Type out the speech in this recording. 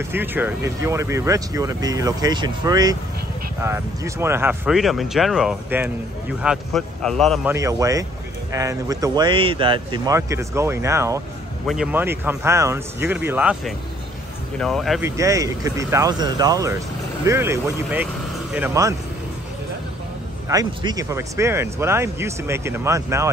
Future, if you want to be rich, you want to be location free, you just want to have freedom in general, then you have to put a lot of money away. And with the way that the market is going now, when your money compounds, you're going to be laughing. You know, every day it could be thousands of dollars. Literally what you make in a month. I'm speaking from experience. What I'm used to make in a month, now.